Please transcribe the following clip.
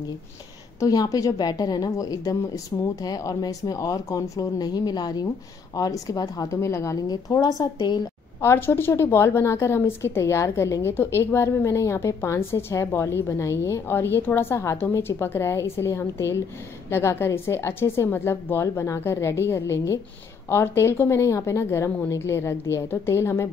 तो यहाँ पे जो बैटर है ना वो एकदम स्मूथ है और मैं इसमें और कॉर्नफ्लोर नहीं मिला रही हूँ। और इसके बाद हाथों में लगा लेंगे थोड़ा सा तेल और छोटी छोटी बॉल बनाकर हम इसकी तैयार कर लेंगे। तो एक बार में मैंने यहाँ पे 5 से 6 बॉल ही बनाई है और ये थोड़ा सा हाथों में चिपक रहा है, इसलिए हम तेल लगाकर इसे अच्छे से मतलब बॉल बनाकर रेडी कर लेंगे। और तेल को मैंने यहाँ पे ना गर्म होने के लिए रख दिया है। तो तेल हमें